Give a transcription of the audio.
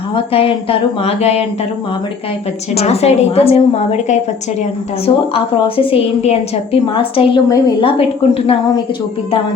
ఆవకాయ అంటారు, మాగాయ అంటారు, మామిడికాయ పచ్చడి. మా సైడ్ అయితే మేము మామిడికాయ పచ్చడి అంటాము. సో ఆ ప్రాసెస్ ఏంటి అని చెప్పి మా స్టైల్లో మేము ఎలా పెట్టుకుంటున్నామో మీకు చూపిద్దామని.